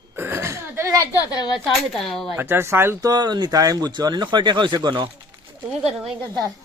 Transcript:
তুমি সাহায্য করতে পারবে, চাউল নিতাম না ভাই। আচ্ছা, চাইল তো নিতায় আমি বুঝছি, অন্য কয় টেকা অইছে গনো? তুমি কত ভাই দাদা?